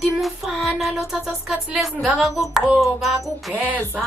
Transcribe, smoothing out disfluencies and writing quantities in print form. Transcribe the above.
Timufana lothatha isikhathi lesingaka kugqoka, kugeza.